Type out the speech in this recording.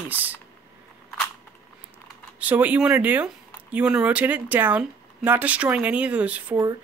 So what you want to do, you want to rotate it down, not destroying any of those four.